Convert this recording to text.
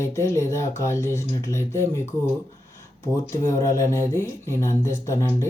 అయితే లేదా కాల్ చేసినట్లయితే మీకు పూర్తి వివరాలు అనేది నేను అందిస్తానండి.